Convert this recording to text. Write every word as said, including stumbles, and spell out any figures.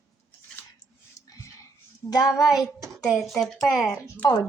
Давайте тепер.